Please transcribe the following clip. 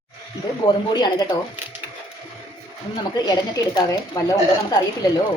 ഇത് ഗോതമ്പ് പൊടിയാണ് കേട്ടോ. നമുക്ക് ഇടഞ്ഞൊക്കെ എടുക്കാവേ, വല്ലതും ഉണ്ടോ നമുക്ക് അറിയത്തില്ലല്ലോ.